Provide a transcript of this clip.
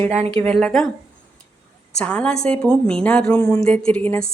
చేయడానికి వెళ్ళగా చాలాసేపు మీనా రూమ్ ముందే తిరిగిన.